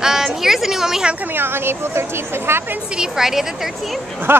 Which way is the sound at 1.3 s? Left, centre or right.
Right.